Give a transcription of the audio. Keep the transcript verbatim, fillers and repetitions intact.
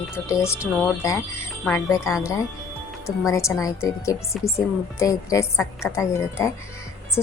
Taste ನೋಡಿದೆ ಮಾಡಬೇಕಾದ್ರೆ ತುಂಬಾ ಚೆನ್ನಾಗಿತ್ತು. ಇದಕ್ಕೆ ಬಿಸಿ ಬಿಸಿ ಮುದ್ದೆ ಇದ್ದರೆ ಸಖತ್ತಾಗಿರುತ್ತೆ. ಸೊ.